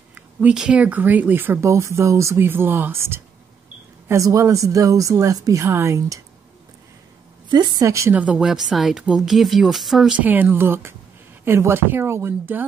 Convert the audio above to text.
We care greatly for both those we've lost, as well as those left behind. This section of the website will give you a first-hand look at what heroin does.